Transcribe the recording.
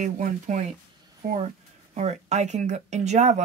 1.4, or I can go in Java.